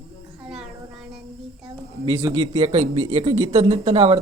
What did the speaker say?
ખરાડો રાણાની ગીત આવડે. બીજું ગીત એક ગીત જ નથી તને આવડતું?